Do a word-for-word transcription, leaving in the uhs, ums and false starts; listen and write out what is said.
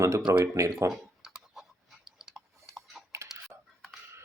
வந்து ப்ரொவைட் பண்ணியிருக்கோம்.